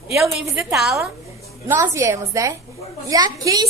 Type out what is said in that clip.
E eu vim visitá-la. Nós viemos, né? E aqui